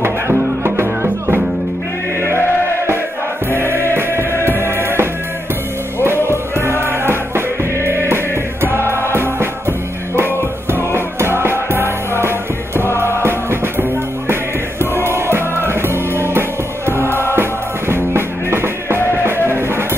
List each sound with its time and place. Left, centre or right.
0.0 s music: right
3.5 s music: right
6.2 s music: right